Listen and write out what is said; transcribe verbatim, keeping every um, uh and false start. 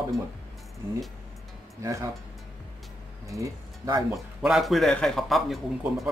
ไปหมดอย่างนี้ นะครับ อย่างนี้ได้หมด เวลาคุยอะไรกับใครเขาปั๊บเนี่ยคุณคนปั๊บ